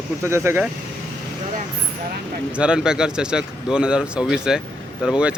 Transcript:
कुठचं चषक आहे? झरण पॅकर चषक 2026 आहे. तर बघूया.